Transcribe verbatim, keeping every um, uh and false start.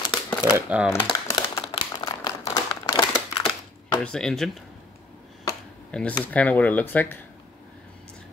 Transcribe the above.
But um, here's the engine, and this is kind of what it looks like.